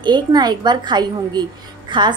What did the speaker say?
एक ना एक बार खाई होंगी। खास।